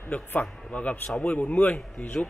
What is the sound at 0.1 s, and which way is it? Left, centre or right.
Speech, left.